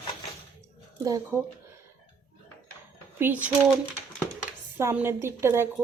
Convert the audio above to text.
দেখো পিছন সামনের দিকটা দেখো।